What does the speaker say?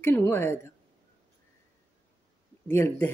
كان هو هذا ديال الذهب.